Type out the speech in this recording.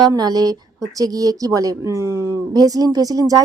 নালে হচ্ছে গিয়ে কি বলে ভেসলিন ফেসলিন যাই।